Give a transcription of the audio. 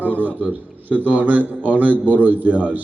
সে তো অনেক অনেক বড় ইতিহাস।